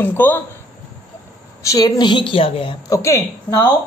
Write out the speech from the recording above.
उनको शेड नहीं किया गया है। Okay, now.